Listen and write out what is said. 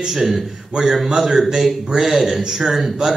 Kitchen where your mother baked bread and churned butter.